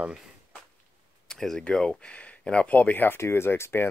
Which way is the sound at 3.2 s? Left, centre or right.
Left.